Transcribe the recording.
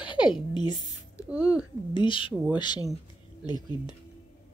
Hey, this dishwashing liquid.